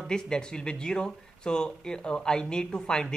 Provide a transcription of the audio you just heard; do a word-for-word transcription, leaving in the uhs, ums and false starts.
This, that will be zero. So uh, I need to find.